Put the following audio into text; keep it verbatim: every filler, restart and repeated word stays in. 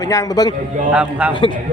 ไปย่างไปเบิ้ง ครับครับ